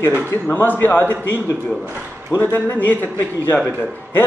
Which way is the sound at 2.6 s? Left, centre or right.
Left.